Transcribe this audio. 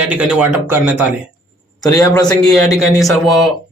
या ठिकाणी वाटप करण्यात आले. तर या प्रसंगी या ठिकाणी सर्व.